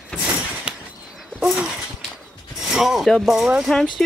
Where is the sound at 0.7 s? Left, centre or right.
Centre.